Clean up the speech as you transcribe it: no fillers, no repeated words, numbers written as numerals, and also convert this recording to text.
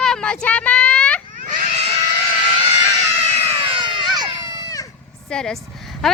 મજામાં? સરસ. હવે.